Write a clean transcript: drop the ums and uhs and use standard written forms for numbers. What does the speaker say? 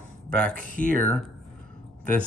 Back here, this